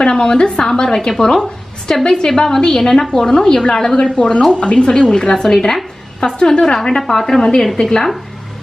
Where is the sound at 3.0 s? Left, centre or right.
Centre.